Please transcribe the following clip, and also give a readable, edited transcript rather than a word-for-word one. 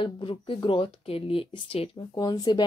Group की growth के लिए स्टेट में। कौन से?